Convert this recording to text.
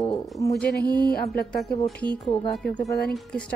मुझे नहीं अब लगता कि वो ठीक होगा, क्योंकि पता नहीं किस।